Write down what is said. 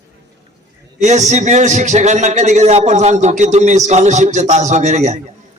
BSc B.Ed शिक्षकांना कधी कधी आपण सांगतो की तुम्ही स्कॉलरशिपचे तास वगैरे घ्या.